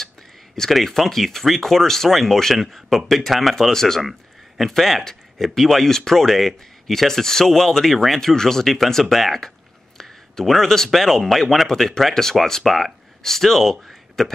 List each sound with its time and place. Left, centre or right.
0.7 s speech: centre
9.9 s a sound: centre
10.9 s speech: centre